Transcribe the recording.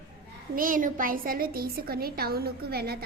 నేను పైసలు తీసుకొని టౌనుకు వెళతా.